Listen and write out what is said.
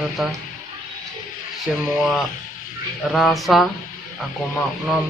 Semua rasa aku mau.